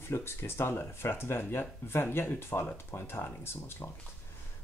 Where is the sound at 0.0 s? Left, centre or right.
Left.